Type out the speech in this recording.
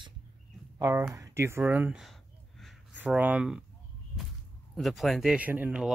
Are different from the plantation in the